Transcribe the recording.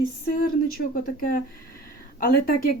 Сирничок отаке. Але так як.